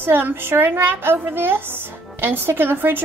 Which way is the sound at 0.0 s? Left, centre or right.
Right.